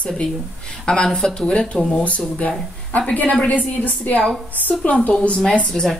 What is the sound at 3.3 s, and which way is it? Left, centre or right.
Speech, left.